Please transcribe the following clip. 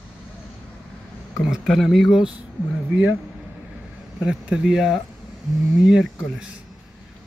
¿Cómo están, amigos? Buenos días. Para este día miércoles.